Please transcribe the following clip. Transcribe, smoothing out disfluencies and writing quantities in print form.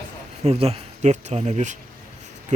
Burada 4 tane bir.